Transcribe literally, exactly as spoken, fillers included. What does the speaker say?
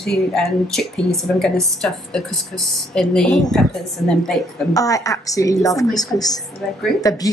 And chickpeas, and I'm going to stuff the couscous in the oh. peppers and then bake them. I absolutely love couscous. They're They're beautiful.